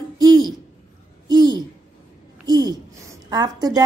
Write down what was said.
E, E, E. After that.